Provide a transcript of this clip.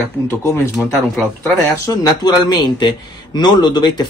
Appunto come smontare un flauto traverso. Naturalmente non lo dovete